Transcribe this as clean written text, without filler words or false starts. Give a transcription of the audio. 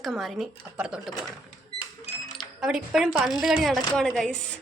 ഒക്കെ മാറി ഇനി അപ്പുറത്തോട്ട് പോകണം. അവിടെ ഇപ്പോഴും പന്ത് കളി നടക്കുവാണ് ഗൈസ്.